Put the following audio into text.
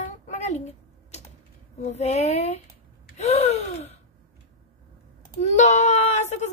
Uma galinha. Vamos ver. Nossa, eu consegui.